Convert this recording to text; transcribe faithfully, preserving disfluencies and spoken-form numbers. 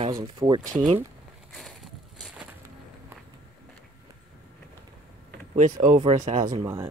thousand fourteen with over a thousand miles.